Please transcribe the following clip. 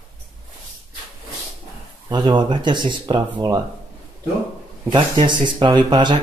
Láďo, a gatě si sprav, vole. Co? Gatě si sprav, vypadáš jak